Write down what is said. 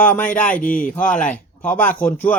ไม่ได้ดี เพราะอะไร เพราะว่าคนชั่ว